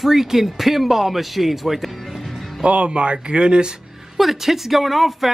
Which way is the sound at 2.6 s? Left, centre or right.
Right.